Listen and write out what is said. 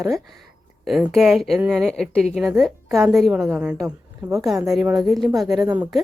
ഞാൻ ഇട്ടിരിക്കുന്നത് കാന്താരി മുളകാണ് കേട്ടോ. അപ്പോൾ കാന്താരി മുളകിന് പകരം നമുക്ക്